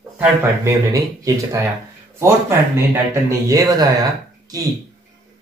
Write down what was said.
Third point में उन्होंने ये जताया। फोर्थ पॉइंट में डाल्टन ने ये बताया कि